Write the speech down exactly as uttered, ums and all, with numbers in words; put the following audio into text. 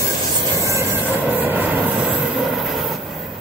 (no speech)